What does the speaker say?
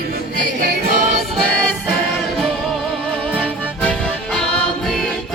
Гей, гей, розвеселимо. А ми.